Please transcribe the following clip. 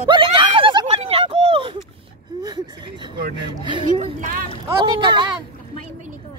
Wala niya ako! Sasakmalin niya ako! Sige, i-corner mo. Likod lang. Oh, teka lang. Kumain mo yung likod.